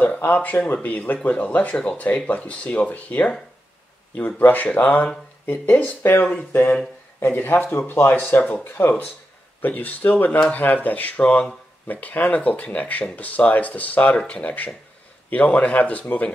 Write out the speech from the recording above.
Another option would be liquid electrical tape like you see over here. You would brush it on. It is fairly thin and you'd have to apply several coats, but you still would not have that strong mechanical connection besides the soldered connection. You don't want to have this moving.